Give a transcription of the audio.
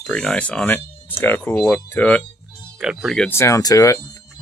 Pretty nice on it. It's got a cool look to it. Got a pretty good sound to it.